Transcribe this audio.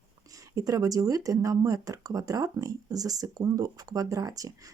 І треба ділити на метр квадратний за секунду в квадраті.